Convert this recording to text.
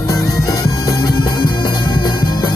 (no speech)